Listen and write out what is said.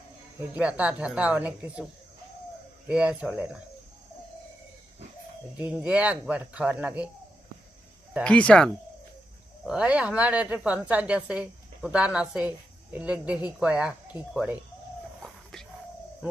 ব্যথা ঠ্যাথা অনেক কিছু দেয়া চলে না, দিন যে একবার খাওয়ার নাগে। কি চান? ওই আমার এটা পঞ্চায়েত আছে, প্রধান আছে, এলে দেখি কয়া কি করে।